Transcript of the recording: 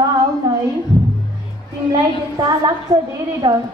आउन है, तिमीलाई देख्दा लाग्छ धेरै डर।